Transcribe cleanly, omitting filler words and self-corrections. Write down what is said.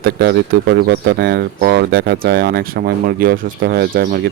প্রত্যেকটা ঋতু পরিবর্তনের পর দেখা যায় অনেক সময় মুরগি অসুস্থ হয়ে যায়, মুরগি।